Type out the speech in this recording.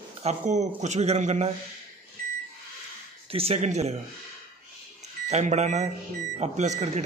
आपको कुछ भी गर्म करना है, 30 सेकंड चलेगा। टाइम बढ़ाना है आप प्लस करके।